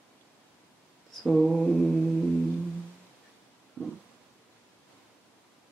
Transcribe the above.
So.